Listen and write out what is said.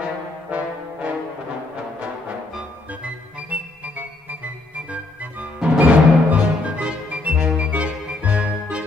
(no speech)